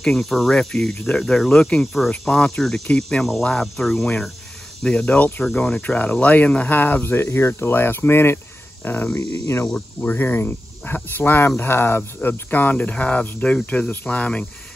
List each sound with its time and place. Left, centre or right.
0.0 s speech: centre
4.8 s speech: centre
5.4 s speech: centre
5.8 s speech: left
9.8 s speech: left